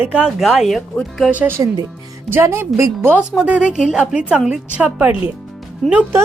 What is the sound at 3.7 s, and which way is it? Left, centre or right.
A woman's voice, centre.